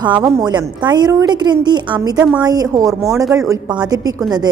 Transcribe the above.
അഭാവം മൂലം തൈറോയ്ഡ് ഗ്രന്ഥി അമിതമായി ഹോർമോണുകൾ ഉൽപ്പാദിപ്പിക്കുന്നത്.